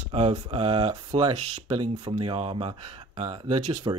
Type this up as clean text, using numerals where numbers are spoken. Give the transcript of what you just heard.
Of flesh spilling from the armor. They're just very